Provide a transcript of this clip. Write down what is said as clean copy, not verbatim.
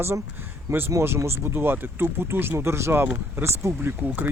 Разом ми зможемо збудувати ту потужну державу, Республіку Україна.